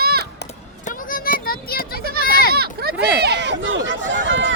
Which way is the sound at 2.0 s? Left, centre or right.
Right.